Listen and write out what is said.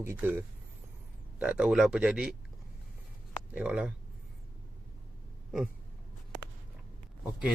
Kita. Tak tahulah apa jadi. Tengoklah. Okey.